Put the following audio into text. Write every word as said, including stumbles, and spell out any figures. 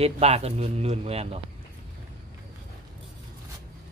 Hết ba cân lươn lươn của em rồi.